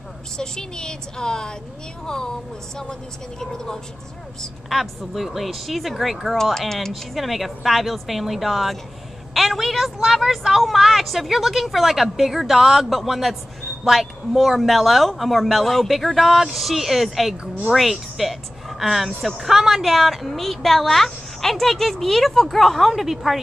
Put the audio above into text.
Her. So she needs a new home with someone who's going to give her the love she deserves. Absolutely. She's a great girl, and she's going to make a fabulous family dog. And we just love her so much. So if you're looking for like a bigger dog, but one that's like more mellow, a more mellow, bigger dog, she is a great fit. So come on down, meet Bella, and take this beautiful girl home to be part of